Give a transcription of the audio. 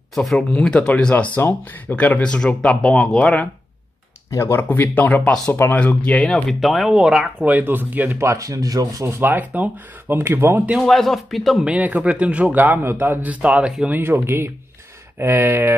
Sofreu muita atualização. Eu quero ver se o jogo tá bom agora, né? E agora que o Vitão já passou pra nós o guia aí, né? O Vitão é o oráculo aí dos guias de platina de jogo Souls-like, então vamos que vamos. Tem o Lies of P também, né? Que eu pretendo jogar, meu. Tá desinstalado aqui, eu nem joguei.